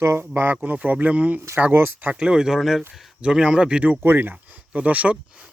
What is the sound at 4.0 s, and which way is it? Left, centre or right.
Speech, right.